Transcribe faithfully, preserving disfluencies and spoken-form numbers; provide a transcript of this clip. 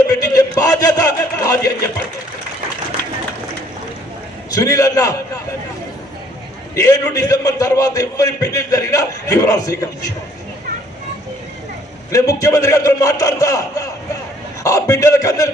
పెట్టించే బాధ్యత నాది అని చెప్పండి. సునీల్ అన్న, ఏడు డిసెంబర్ తర్వాత ఎవరి పెళ్లి జరిగినా వివరాలు సేకరించు. నేను ముఖ్యమంత్రి గారితో మాట్లాడతా. ఆ బిడ్డలకు అందరి.